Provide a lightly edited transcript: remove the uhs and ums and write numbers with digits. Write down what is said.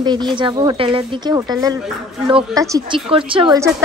বেরিয়ে যাব হোটেলের দিকে। হোটেলের লোকটা চিকচিক করছে, বলছে।